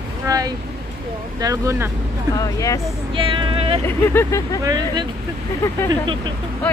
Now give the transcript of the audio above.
Try Dalgona. Oh yes. Yeah. Where is it? Oh.